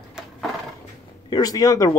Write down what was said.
Here's the other